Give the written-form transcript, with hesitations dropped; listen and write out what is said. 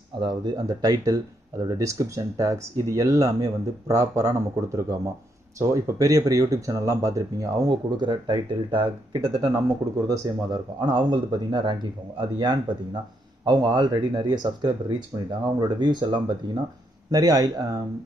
அதாவது அந்த டைட்டில், அதோட டிஸ்கிரிப்ஷன், டேக்ஸ், இது எல்லாமே வந்து ப்ராப்பராக நம்ம கொடுத்துருக்கோமா. ஸோ இப்போ பெரிய பெரிய யூடியூப் சேனல்லாம் பார்த்துருப்பீங்க, அவங்க கொடுக்குற டைட்டில், டேக் கிட்டத்தட்ட நம்ம கொடுக்குறதோ சேமாக தான் இருக்கும். ஆனால் அவங்களது பார்த்தீங்கன்னா ரேங்கிங் ஆகும். அது ஏன்னு பார்த்தீங்கன்னா அவங்க ஆல்ரெடி நிறைய சப்ஸ்கிரைபர் ரீச் பண்ணிட்டாங்க. அவங்களோட வியூஸ் எல்லாம் பார்த்தீங்கன்னா நிறைய.